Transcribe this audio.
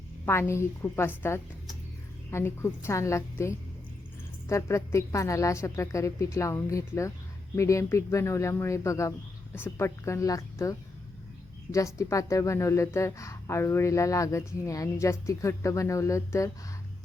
पानेही खूप असतात आणि खूप छान लागते. तर प्रत्येक पानाला अशा प्रकारे पीठ लावून घेतलं. मीडियम पीठ बनवल्यामुळे बघा असं पटकन लागतं. जास्ती पातळ बनवलं तर आळूवडीला लागतही नाही आणि जास्ती घट्ट बनवलं तर.